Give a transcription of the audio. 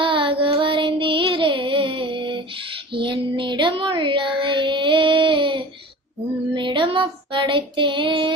வரைந்தீரே. என்னிடம் உள்ளவையே உம்மிடம் ஒப்படைத்தேன்.